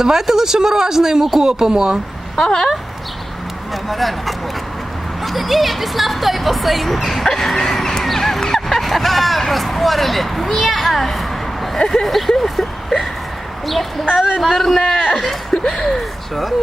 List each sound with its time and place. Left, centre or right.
0.0 s speech: centre
2.4 s speech: left
3.8 s speech: centre
7.6 s a sound: centre
9.5 s speech: centre
14.4 s speech: centre